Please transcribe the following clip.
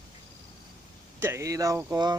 Chạy đâu con?